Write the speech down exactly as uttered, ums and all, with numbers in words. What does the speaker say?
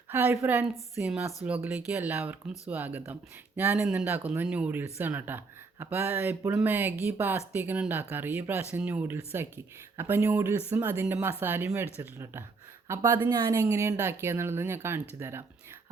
Hi friends, Seemas വ്ലോഗിലേക്ക് എല്ലാവർക്കും സ്വാഗതം. ഞാൻ ഇന്നുണ്ടാക്കുന്നത് ന്യൂഡിൽസാണ് കേട്ടോ. അപ്പോൾ എപ്പോഴും മാഗി പാസ്തയൊക്കെയാണ് ഉണ്ടാക്കാറ്. ഈ പ്രാവശ്യം ന്യൂഡിൽസ് ആക്കി. അപ്പോൾ ന്യൂഡിൽസും അതിന്റെ മസാലയും മേടിച്ചിട്ടുണ്ട് കേട്ടോ. അപ്പോൾ അത് ഞാൻ എങ്ങനെ ഉണ്ടാക്കിയെന്നുള്ളത് ഞാൻ കാണിച്ചു തരാം.